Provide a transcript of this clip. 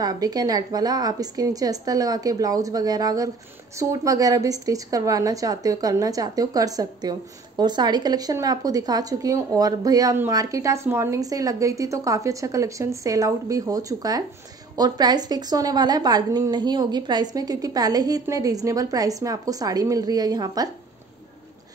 Fabric है net वाला। आप इसके नीचे अस्तर लगा के ब्लाउज वगैरह, अगर सूट वगैरह भी स्टिच करवाना चाहते हो, करना चाहते हो, कर सकते हो। और साड़ी कलेक्शन मैं आपको दिखा चुकी हूँ। और भैया मार्केट आज मॉर्निंग से ही लग गई थी, तो काफ़ी अच्छा collection sell out भी हो चुका है। और प्राइस फिक्स होने वाला है, बार्गेनिंग नहीं होगी प्राइस में, क्योंकि पहले ही इतने रीजनेबल प्राइस में आपको साड़ी मिल रही है यहाँ पर।